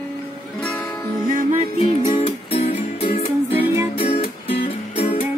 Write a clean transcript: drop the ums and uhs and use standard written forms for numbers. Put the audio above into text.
Una mattina mi son svegliato.